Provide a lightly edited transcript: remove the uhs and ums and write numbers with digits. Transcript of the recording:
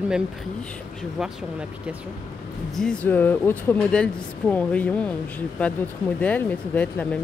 Le même prix, je vais voir sur mon application. Ils disent autre modèle dispo en rayon, j'ai pas d'autre modèle, mais ça doit être la même.